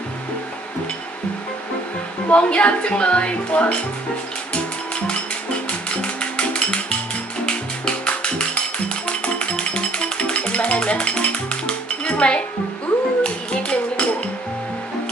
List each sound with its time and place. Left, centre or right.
2.2 s a woman's voice: left
5.7 s music: left
13.2 s a sound: centre